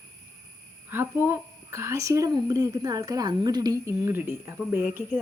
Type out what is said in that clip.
അപ്പോൾ കാശിയുടെ മുമ്പിൽ നിൽക്കുന്ന ആൾക്കാർ അങ്ങോട്ടിടി ഇങ്ങോട്ടിടി. അപ്പോൾ ബേക്കിക്ക്.